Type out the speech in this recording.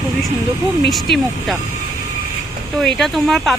খুবই সুন্দর, খুব মিষ্টি মুখটা। তো এটা তোমার পাবে।